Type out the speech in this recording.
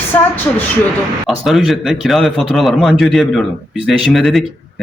Saat çalışıyordu. Asgari ücretle kira ve faturalarımı anca ödeyebiliyordum. Biz de eşimle dedik.